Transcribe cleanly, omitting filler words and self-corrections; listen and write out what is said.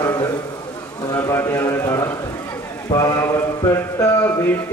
ആ പാട്ട് ഞാൻ പാടാം. പാവപ്പെട്ട വീട്ടിൽ.